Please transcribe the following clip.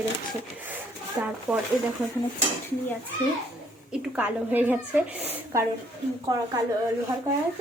বেরোচ্ছে। তারপর এ দেখো এখানে চাটনি আছে, একটু কালো হয়ে গেছে কারণ কালো লোহার কড়াই।